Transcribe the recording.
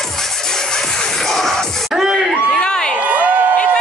You guys, it's